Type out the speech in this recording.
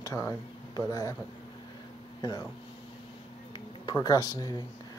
Time, but I haven't, procrastinating.